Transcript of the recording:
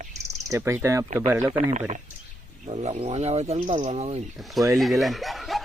તે પછી તમે હપ્તો ભરેલો કે નહીં ભર્યો? ભરવાના હોય તો ભરવાના હોય ને. તો ફોય લીધેલા ને?